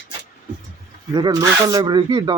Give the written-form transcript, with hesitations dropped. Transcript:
ఇక్కడ లోకల్ లైబ్రరీకి.